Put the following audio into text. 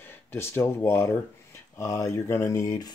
distilled water. You're going to need